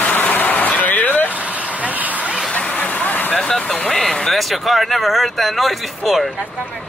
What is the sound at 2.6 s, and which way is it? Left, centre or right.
Vehicle, left.